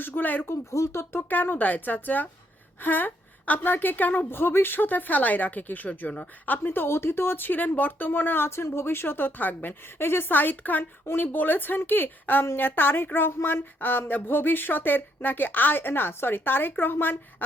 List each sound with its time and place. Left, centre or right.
0.0 s speech: left
0.4 s speech: left
1.1 s speech: left
6.6 s speech: left